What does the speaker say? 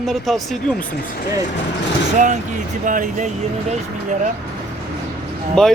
Tavsiye ediyor musunuz? Evet. Şu anki itibariyle 25 milyara.